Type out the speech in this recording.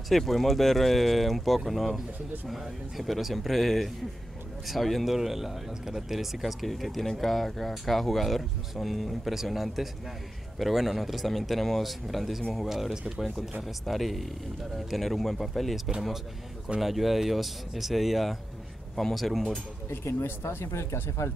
Sí, pudimos ver un poco, ¿no? Pero siempre sabiendo las características que tienen cada jugador, son impresionantes. Pero bueno, nosotros también tenemos grandísimos jugadores que pueden contrarrestar y tener un buen papel, y esperemos con la ayuda de Dios ese día vamos a ser un muro. El que no está siempre es el que hace falta.